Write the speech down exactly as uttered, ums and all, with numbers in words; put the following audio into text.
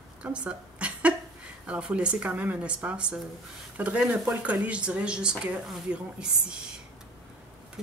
Comme ça. Alors, il faut laisser quand même un espace. Il faudrait ne pas le coller, je dirais, jusqu'à environ ici.